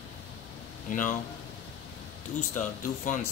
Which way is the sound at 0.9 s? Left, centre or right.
Left.